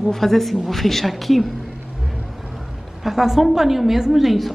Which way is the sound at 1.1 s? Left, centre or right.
Centre.